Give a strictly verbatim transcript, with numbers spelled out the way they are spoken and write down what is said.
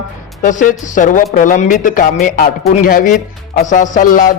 तसेच सर्व प्रलंबित कामे आटपून घ्यावीत, असा सल्ला.